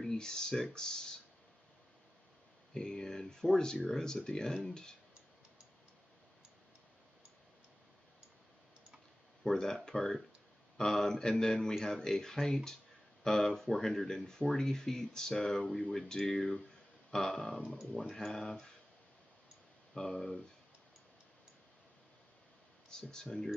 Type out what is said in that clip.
36 and 4 zeros at the end for that part. And then we have a height of 440 feet, so we would do 1/2 of 600.